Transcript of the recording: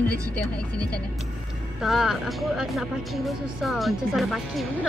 Boleh cerita accident macam mana? Tak, aku nak parking pun susah. Macam salah parking pun.